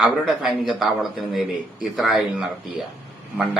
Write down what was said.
അവരുടെ സൈനിക താവളത്തിന് നേരെ ഇസ്രായേൽ നടത്തിയ.